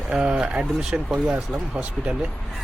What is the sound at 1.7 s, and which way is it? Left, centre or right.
Speech, right.